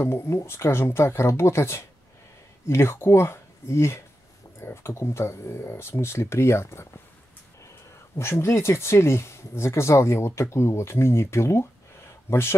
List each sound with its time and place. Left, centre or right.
0.0 s speech: left
8.2 s speech: left